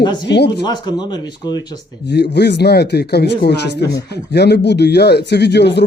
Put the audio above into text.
Назвіть, будь ласка, номер військової частини. Ви знаєте, яка військова Не знаю. частина. Я не буду, я це відео зроблю.